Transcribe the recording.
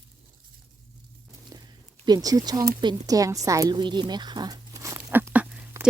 เปลี่ยนชื่อช่องเป็นแจงสายลุยดีไหมคะ